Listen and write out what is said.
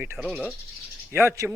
ठरवलं या.